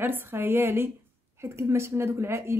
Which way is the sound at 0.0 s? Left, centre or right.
Right.